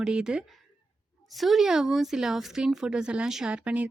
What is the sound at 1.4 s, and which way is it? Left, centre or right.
A woman's voice, centre.